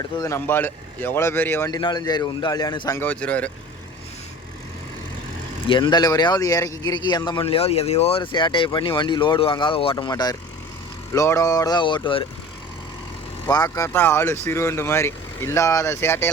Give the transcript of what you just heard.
அடுத்தது நம்பாள் எவ்வளோ பெரிய வண்டினாலும் சரி உண்டாளியான்னு சங்க வச்சிருவார். எந்த லிவரையாவது இறக்கி கிறக்கி எந்த மண்ணிலையாவது எதையோ ஒரு சேட்டையை பண்ணி வண்டி லோடு வாங்காத ஓட்ட மாட்டார். லோடோடு தான் ஓட்டுவார். பார்க்கத்தான் ஆள் சிறுவண்டு மாதிரி இல்லாத சேட்டையெல்லாம்.